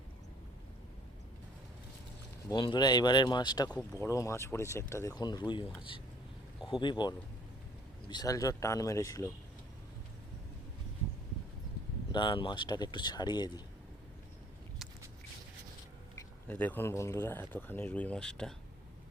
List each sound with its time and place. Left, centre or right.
2.5 s speech: centre
6.7 s speech: left
12.1 s speech: left
16.1 s speech: centre